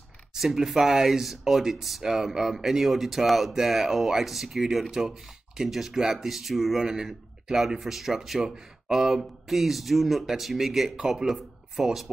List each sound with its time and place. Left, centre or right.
0.4 s speech: centre
6.8 s speech: centre